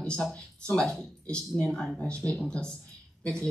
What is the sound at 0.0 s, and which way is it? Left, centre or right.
Speech, centre.